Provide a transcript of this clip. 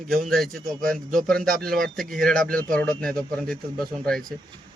घेऊन जायचे तोपर्यंत, जोपर्यंत आपल्याला वाटतं की हे रेट आपल्याला परवडत नाही तोपर्यंत इथंच बसून राहायचे.